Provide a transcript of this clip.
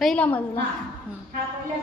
पहिला मजला. हा पहिल्या.